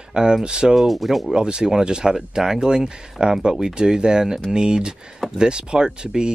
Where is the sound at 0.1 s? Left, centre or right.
Right.